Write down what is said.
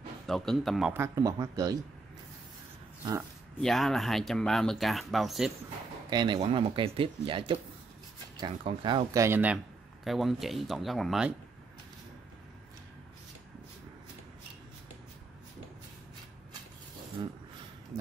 Độ cứng tầm 1H đến 1H rưỡi. Giá là 230k bao ship. Cây này vẫn là một cây phíp giả trúc, cần còn khá ok nha anh em. Cái quấn chỉ còn rất là mới.